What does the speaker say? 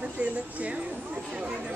But they look down.